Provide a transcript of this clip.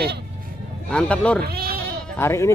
Mantap lur. Hari ini.